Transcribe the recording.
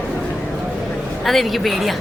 അതെനിക്ക് പേടിയാ.